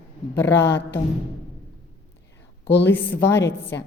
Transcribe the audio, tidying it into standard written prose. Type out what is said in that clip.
Братом. Коли сваряться.